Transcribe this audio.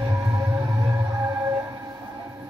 (no speech)